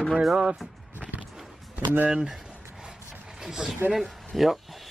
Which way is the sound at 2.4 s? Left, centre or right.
Centre.